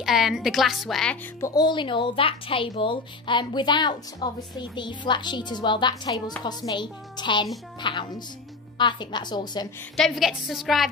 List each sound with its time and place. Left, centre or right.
0.0 s a woman's voice: centre
1.4 s speech: centre
9.9 s a woman's voice: centre